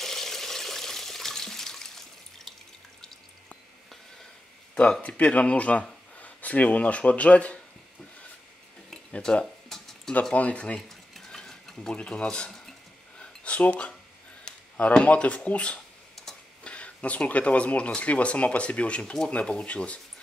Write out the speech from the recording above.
Так, теперь нам нужно сливу нашу отжать. Это дополнительный будет у нас сок, аромат и вкус. Насколько это возможно, слива сама по себе очень плотная получилась.